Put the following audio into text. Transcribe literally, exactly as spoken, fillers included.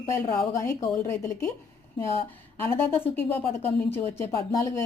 రూపాయలు రావు కానీ కౌలు రైతులకి అన్నదాత సుఖీభవ పథకం నుంచి వచ్చే పద్నాలుగు.